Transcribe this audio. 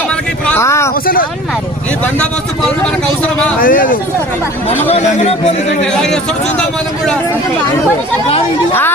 మనకి ఈ బందోబస్తు పాలన మనకు అవసరమా? ఎలా చేస్తాడో చూద్దాం మనం కూడా.